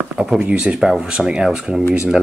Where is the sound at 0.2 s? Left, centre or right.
Centre.